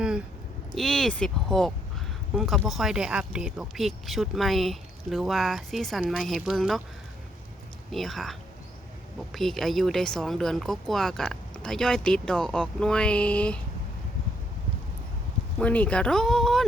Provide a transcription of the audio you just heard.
2026 ผมก็บ่ค่อยได้อัปเดตบักพริกชุดใหม่ หรือว่าซีซั่นใหม่ให้เบิ่งเนาะ นี่ค่ะ บักพริกอายุได้ 2 เดือนกว่าๆ ก็ทยอยติดดอกออกหน่วย มื้อนี้ก็ร้อน